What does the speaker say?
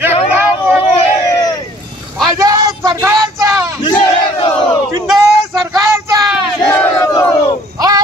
भाजप सरकारचा, शिंदे सरकारचा.